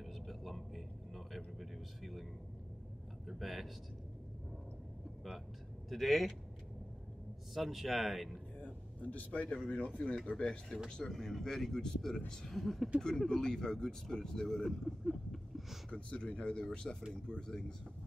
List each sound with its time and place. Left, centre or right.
0.0 s vehicle: centre
3.3 s a sound: centre
5.9 s speech: centre
7.5 s speech: centre
8.6 s a sound: left
9.7 s speech: left
10.3 s speech: centre
12.5 s speech: centre
15.9 s speech: left